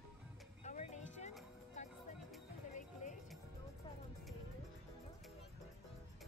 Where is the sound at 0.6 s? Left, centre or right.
Left.